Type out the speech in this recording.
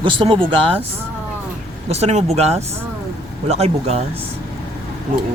Gusto mo bugas? Oo. Gusto nimo bugas? Oo. Wala kay bugas? Luo.